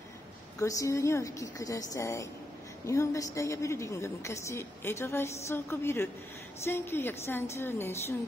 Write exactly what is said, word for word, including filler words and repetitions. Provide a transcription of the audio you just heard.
ご自由にお吹きください。日本橋ダイヤビルディングが昔、江戸橋倉庫ビル、せんきゅうひゃくさんじゅうねん竣。